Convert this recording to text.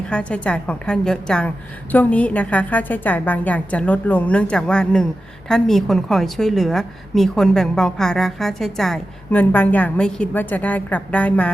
ค่าใช้จ่ายของท่านเยอะจัง ช่วงนี้นะคะ ค่าใช้จ่ายบางอย่างจะลดลงเนื่องจากว่า 1. ท่านมีคนคอยช่วยเหลือ มีคนแบ่งเบาภาระค่าใช้จ่าย เงินบางอย่างไม่คิดว่าจะได้กลับได้มา